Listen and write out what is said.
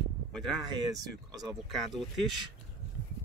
Majd ráhelyezzük az avokádót is.